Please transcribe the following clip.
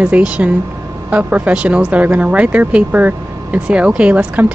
Organization of professionals that are going to write their paper and say, okay, let's come